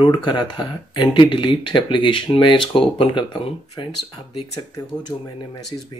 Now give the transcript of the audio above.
करा था anti delete application, मैं इसको ओपन करता हूँ। फ्रेंड्स, आप देख सकते हो जो मैंने मैसेज भेजा।